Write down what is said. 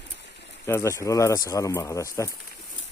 Biraz da şuralara sıkalım arkadaşlar.